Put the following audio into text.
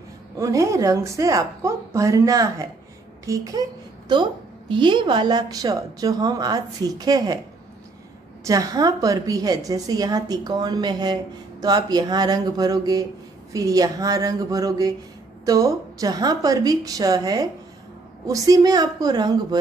उन्हें रंग से आपको भरना है, ठीक है। तो ये वाला क्ष जो हम आज सीखे हैं, जहाँ पर भी है, जैसे यहाँ त्रिकोण में है तो आप यहाँ रंग भरोगे, फिर यहाँ रंग भरोगे, तो जहाँ पर भी क्ष है उसी में आपको रंग।